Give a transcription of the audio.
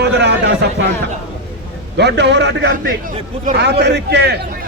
ದಾಸಪ್ಪ ಅಂತ ದೊಡ್ಡ ಹೋರಾಟಗಾರ್ತಿ. ಆ ತರಕ್ಕೆ.